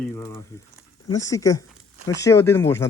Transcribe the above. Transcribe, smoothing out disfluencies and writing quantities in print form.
Нафіг. Наскільки? Ну ще один можна.